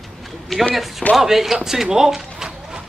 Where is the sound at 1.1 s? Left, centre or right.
Centre.